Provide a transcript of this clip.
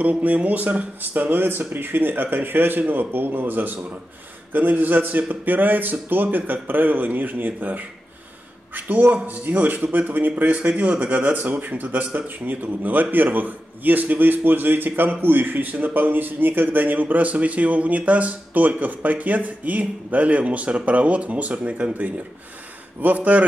Крупный мусор становится причиной окончательного полного засора. Канализация подпирается, топит, как правило, нижний этаж. Что сделать, чтобы этого не происходило, догадаться, в общем-то, достаточно нетрудно. Во-первых, если вы используете комкующийся наполнитель, никогда не выбрасывайте его в унитаз, только в пакет и далее в мусоропровод, в мусорный контейнер. Во-вторых,